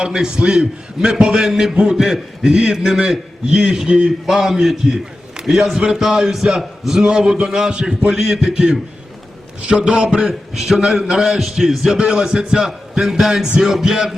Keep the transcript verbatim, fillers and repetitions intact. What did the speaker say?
Гарних слів. Ми повинні бути гідними їхньої пам'яті. І я звертаюся знову до наших політиків, що добре, що нарешті з'явилася ця тенденція об'єднання.